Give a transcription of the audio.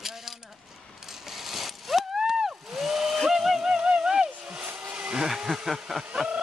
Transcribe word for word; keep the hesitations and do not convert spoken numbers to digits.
Right on up. Woo! Woo! Woo! Woo! Woo!